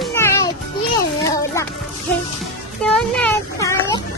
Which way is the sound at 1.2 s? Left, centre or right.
Centre.